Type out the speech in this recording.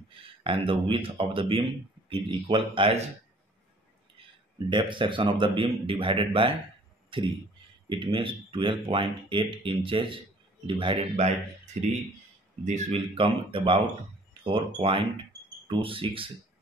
And the width of the beam is equal as depth section of the beam divided by 3. It means 12.8 inches divided by 3. This will come about 4.26.